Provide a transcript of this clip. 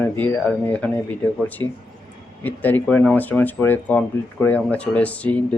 ভিড়, আর আমি এখানে ভিডিও করছি। ইফতারি করে নামাজ টামাজ পড়ে কমপ্লিট করে আমরা চলে এসেছি।